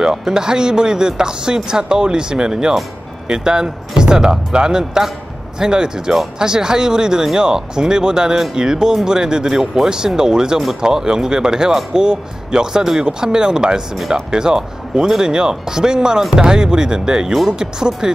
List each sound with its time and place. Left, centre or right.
0.0 s speech: right